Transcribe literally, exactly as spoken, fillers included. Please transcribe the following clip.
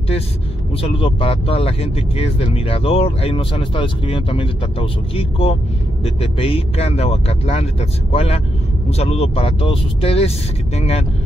Un saludo para toda la gente que es del Mirador. Ahí nos han estado escribiendo también de Tatahuizoquico, de Tepeícan, de Ahuacatlán, de Tatzacuala. Un saludo para todos ustedes, que tengan